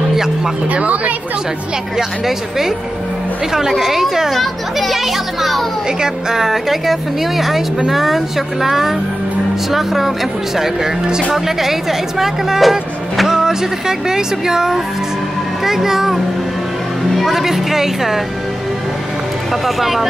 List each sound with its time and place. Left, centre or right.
0.7 s speech: right
2.0 s a child's voice: centre
5.9 s speech: centre
19.5 s a child's voice: centre